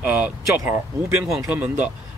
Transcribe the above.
轿跑无边框车门的。